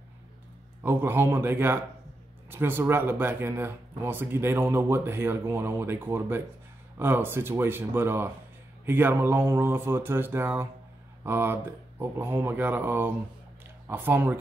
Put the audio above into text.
Oklahoma, they got Spencer Rattler back in there. Once again, they don't know what the hell is going on with their quarterback situation. But he got him a long run for a touchdown. Oklahoma got a fumble.